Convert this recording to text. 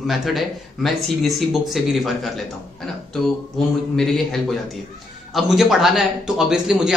Method है, मैं CBSE book से भी रिफर कर लेता हूँ, है ना, तो वो मेरे लिए हेल्प हो जाती है। अब मुझे पढ़ाना है तो ऑब्वियसली मुझे।